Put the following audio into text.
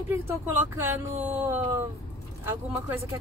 Sempre tô colocando alguma coisa que é